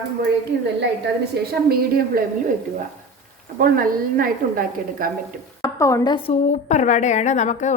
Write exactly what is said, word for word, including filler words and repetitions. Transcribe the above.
ആകുമ്പോഴേക്കും ഇതെല്ലാം ഇട്ടതിന് ശേഷം മീഡിയം ഫ്ലെയിമിൽ വെക്കുക. അപ്പോൾ നന്നായിട്ട് ഉണ്ടാക്കിയെടുക്കാൻ പറ്റും. അപ്പം ഉണ്ട് സൂപ്പർ വടയാണ് നമുക്ക്.